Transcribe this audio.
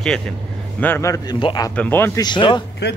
Ketin. Merr, merr, a pe mban ti qëto? Krejt.